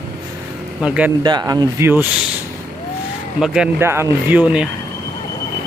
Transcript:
Maganda ang views. Maganda ang view niya.